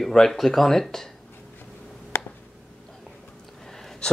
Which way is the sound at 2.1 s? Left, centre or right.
Left.